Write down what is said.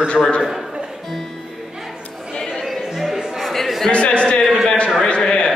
For Georgia? Who said State of Adventure? Raise your hand.